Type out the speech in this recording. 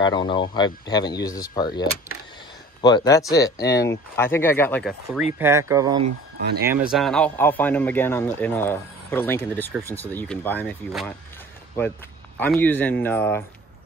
I don't know. I haven't used this part yet. But that's it. And I think I got like a 3-pack of them on Amazon. I'll find them again put a link in the description so that you can buy them if you want. But I'm using